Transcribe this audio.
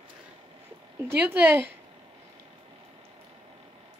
The other